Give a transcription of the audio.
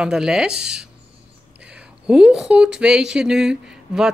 Van de les. Hoe goed weet je nu wat